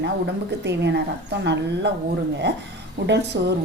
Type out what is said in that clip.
உடம்புக்கு தேவையான ரத்தம் நல்லா ஊறுங்க. உடல் சோர்வு.